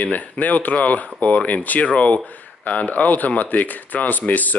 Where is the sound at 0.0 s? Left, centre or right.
Left.